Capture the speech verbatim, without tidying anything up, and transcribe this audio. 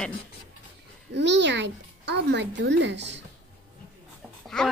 Միայն։ Oh my goodness.